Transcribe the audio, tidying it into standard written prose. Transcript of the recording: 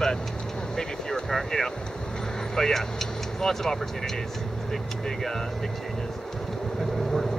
But maybe fewer cars, you know. But yeah, lots of opportunities. Big, big, big changes. I've worked.